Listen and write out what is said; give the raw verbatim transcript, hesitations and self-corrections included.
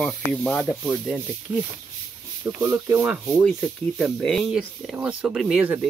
Uma firmada por dentro aqui. Eu coloquei um arroz aqui também. Esse é uma sobremesa dele.